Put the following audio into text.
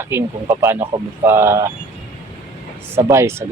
Akin kung paano ko mapasabay sa.